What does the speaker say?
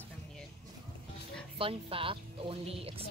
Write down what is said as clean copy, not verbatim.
From here. Fun fact, only.